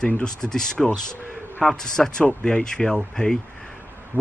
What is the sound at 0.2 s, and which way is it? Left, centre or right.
Speech, centre.